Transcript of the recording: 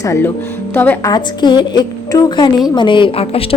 ছাড়লো। তবে আজকে একটুখানি মানে আকাশটা।